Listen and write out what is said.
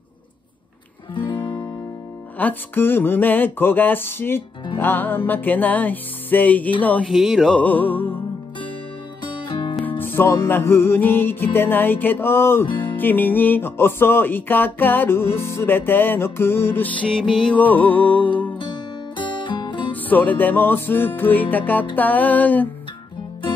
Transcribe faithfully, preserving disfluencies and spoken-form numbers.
熱く胸焦がした負けない正義のヒーロー。そんな風に生きてないけど、君に襲いかかるすべての苦しみを、それでも救いたかった。